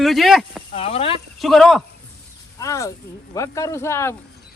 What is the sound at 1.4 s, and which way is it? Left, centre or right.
A man's voice, centre.